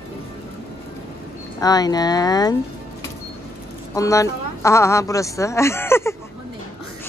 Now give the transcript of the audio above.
Aynen. Onlar aha burası.